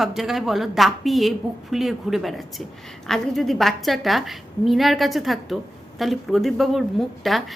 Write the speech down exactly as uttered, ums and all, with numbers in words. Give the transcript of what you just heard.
সব জায়গায় বলো দাপিয়ে বুক ফুলিয়ে ঘুরে বেড়াচ্ছে। আজকে যদি বাচ্চাটা মিনার কাছে থাকতো, তাহলে প্রদীপবাবুর মুখটা।